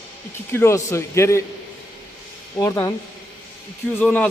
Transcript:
2 kilosu geri oradan 216.